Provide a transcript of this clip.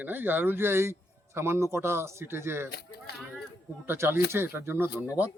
জাহারুল যে এই সামান্য কটা সিটে যে পুকুরটা চালিয়েছে, এটার জন্য ধন্যবাদ।